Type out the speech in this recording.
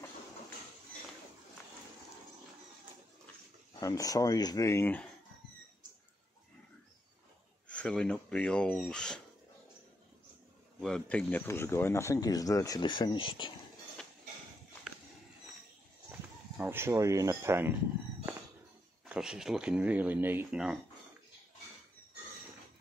And Foy's been filling up the holes where the pig nipples are going. I think he's virtually finished. I'll show you in a pen because it's looking really neat now.